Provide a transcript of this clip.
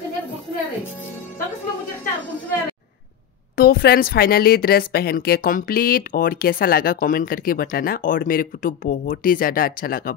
तो friends finally dress पहन के कंप्लीट, और कैसा लगा कमेंट करके बताना। और मेरे को तो बहुत ही ज़्यादा अच्छा लगा।